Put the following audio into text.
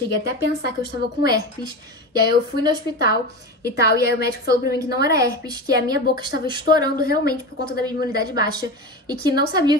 Cheguei até a pensar que eu estava com herpes, e aí eu fui no hospital e tal, e aí o médico falou pra mim que não era herpes, que a minha boca estava estourando realmente por conta da minha imunidade baixa e que não sabia.